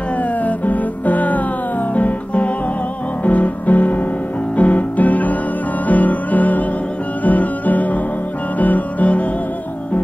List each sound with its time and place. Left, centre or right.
0.4 s music: left